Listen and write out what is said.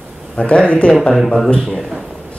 Maka itu yang paling bagusnya.